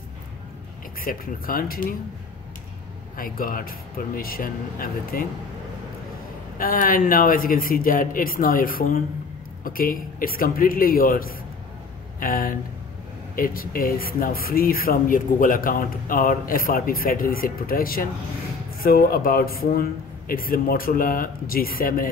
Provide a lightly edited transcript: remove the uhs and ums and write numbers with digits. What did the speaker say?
Accept and continue. I got permission, everything. And now as you can see that it's now your phone. Okay, it's completely yours and it is now free from your Google account or FRP factory reset protection. So about phone, it's the Motorola G7.